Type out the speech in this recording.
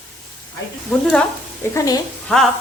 বন্ধুরা, এখানে হাফ।